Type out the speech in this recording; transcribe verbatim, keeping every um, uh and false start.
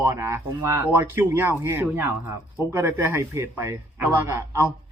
นะ ผมว่า เพราะว่าคิวยาวแห้ง คิวยาวครับ ผมก็ได้แต่ให้เพจไป แต่ว่าก็เอา